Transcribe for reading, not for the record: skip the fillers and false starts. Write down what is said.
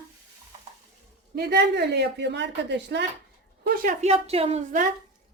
Neden böyle yapıyorum arkadaşlar? Hoşaf yapacağımızda.